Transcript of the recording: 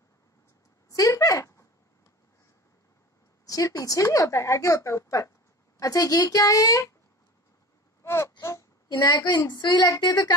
सिर पे? सिर पीछे नहीं होता है, आगे होता है, ऊपर। अच्छा ये क्या है? इनाया को सुई लगती है तो।